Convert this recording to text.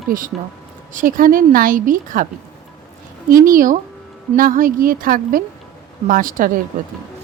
কৃষ্ণ, সেখানে নাইবি খাবি। ইনিও না হয় গিয়ে থাকবেন। মাস্টারের প্রতি।